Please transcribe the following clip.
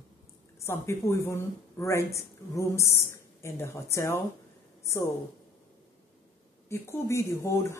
Some people even rent rooms in the hotel. So it could be the whole.